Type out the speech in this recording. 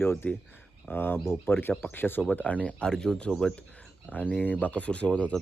होती भोपरच्या पक्षासोबत आणि अर्जुनसोबत आणि बकासूरसोबत होता.